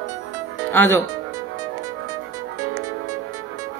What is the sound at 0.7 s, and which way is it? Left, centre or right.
Speech, centre.